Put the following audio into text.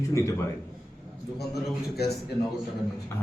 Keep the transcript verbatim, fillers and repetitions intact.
কিছু নিতে পারেনি। দোকানদাররা বলছে ক্যাশ থেকে নগদ টাকা নিয়েছে।